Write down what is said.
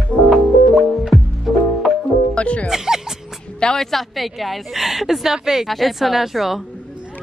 Oh, true. That way it's not fake, guys. It's not fake. It's so natural.